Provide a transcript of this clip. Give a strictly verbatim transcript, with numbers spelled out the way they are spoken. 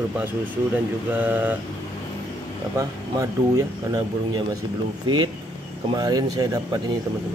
Berupa susu dan juga apa madu ya, karena burungnya masih belum fit. Kemarin saya dapat ini teman-teman.